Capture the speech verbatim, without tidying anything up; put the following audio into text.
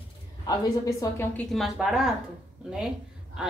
Às vezes a pessoa quer um kit mais barato, né?